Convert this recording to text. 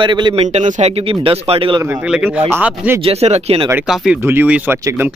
Maintenance है क्योंकि dust particle अगर देखते हैं, लेकिन आपने जैसे रखी है ना गाड़ी, काफी धुली हुई, स्वच्छ, एकदम।